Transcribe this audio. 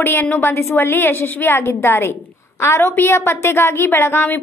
ಬಂಧಿಸುವಲ್ಲಿ ಯಶಸ್ವಿಯಾಗಿದ್ದಾರೆ. ಆರೋಪಿಯ ಪತ್ತೆಗಾಗಿ ಬೆಳಗಾವಿ.